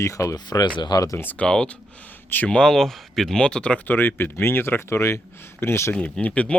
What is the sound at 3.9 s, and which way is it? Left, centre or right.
Speech, left.